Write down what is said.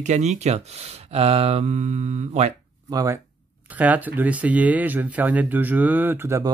Mécanique. Ouais. Très hâte de l'essayer. Je vais me faire une aide de jeu tout d'abord.